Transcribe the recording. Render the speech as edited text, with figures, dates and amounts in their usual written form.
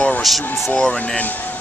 Or shooting for, and then